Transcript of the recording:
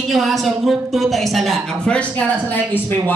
Inyo ha, so ang group 2 ta isa la. Ang first nga ara sa line is may